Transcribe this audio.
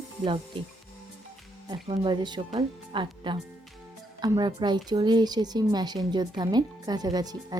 ব্লগটি। এখন বাজে সকাল 8টা। আমরা প্রায় চলে এসেছি ম্যাসেঞ্জার ধামের কাছাকাছি। আর